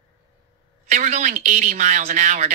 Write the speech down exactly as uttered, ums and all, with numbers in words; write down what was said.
They were going eighty miles an hour.